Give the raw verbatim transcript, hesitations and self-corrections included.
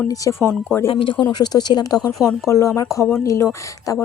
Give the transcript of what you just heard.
নিচ্ছে ফোন করে। আমি যখন অসুস্থ ছিলাম তখন ফোন করলো, আমার খবর নিল, তারপর।